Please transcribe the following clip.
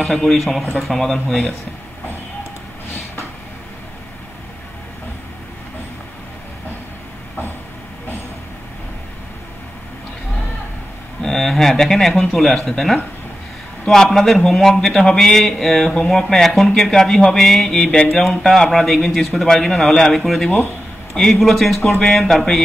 আশা করি সমস্যাটার সমাধান হয়ে গেছে। হ্যাঁ দেখেন এখন চলে আসছে, তাই না? তো আপনাদের হোমওয়ার্ক যেটা হবে, হোমওয়ার্ক না এখনকার কাজই হবে, এই ব্যাকগ্রাউন্ডটা আপনারা দেখবেন চেঞ্জ করতে পারেন কিনা, নাহলে আমি করে দিব। এইগুলো চেঞ্জ করবেন, তারপরে।